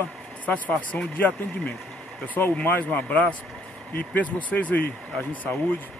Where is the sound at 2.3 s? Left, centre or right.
Left.